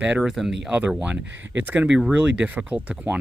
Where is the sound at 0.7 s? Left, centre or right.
Centre.